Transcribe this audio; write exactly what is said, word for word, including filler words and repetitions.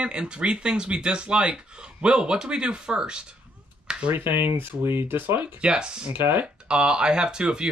And three things we dislike. Will, what do we do first? Three things we dislike? Yes. Okay. Uh, I have two. If you